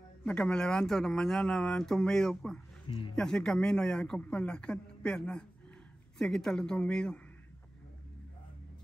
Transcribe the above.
De que me levanto en la mañana entumido, pues. Y así camino ya con las piernas. Se quita el entumido.